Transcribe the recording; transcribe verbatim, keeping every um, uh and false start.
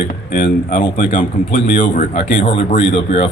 And I don't think I'm completely over it. I can't hardly breathe up here. I